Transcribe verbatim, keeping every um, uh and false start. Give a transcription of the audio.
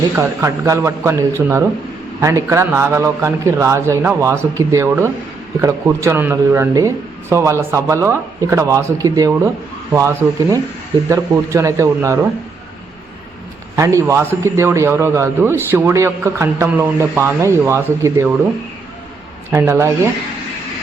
ఖడ్గాలు పట్టుకొని నిల్చున్నారు. అండ్ ఇక్కడ నాగలోకానికి రాజు అయిన వాసుకి దేవుడు ఇక్కడ కూర్చొని ఉన్నారు చూడండి. సో వాళ్ళ సభలో ఇక్కడ వాసుకి దేవుడు, వాసుకిని ఇద్దరు కూర్చొని అయితే ఉన్నారు. అండ్ ఈ వాసుకి దేవుడు ఎవరో కాదు, శివుడి యొక్క కంఠంలో ఉండే పామే ఈ వాసుకి దేవుడు. అండ్ అలాగే.